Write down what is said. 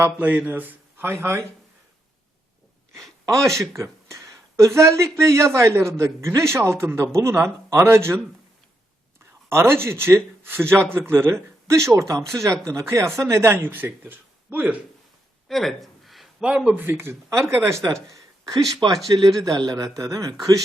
Cevaplayınız. Hay hay. A şıkkı. Özellikle yaz aylarında güneş altında bulunan aracın araç içi sıcaklıkları dış ortam sıcaklığına kıyasla neden yüksektir? Buyur. Evet. Var mı bir fikrin? Arkadaşlar, kış bahçeleri derler hatta, değil mi? Kış.